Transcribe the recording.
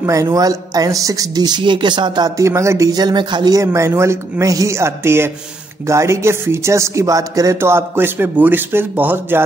Manual and 6 DCA के साथ आती है, मगर डीजल में खाली ये मैनुअल में ही आती है। गाड़ी के फीचर्स की बात करें तो आपको इस पे बूट स्पेस बहुत ज़्यादा।